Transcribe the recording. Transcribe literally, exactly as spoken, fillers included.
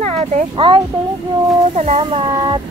Na ate. Ay, thank you. Salamat.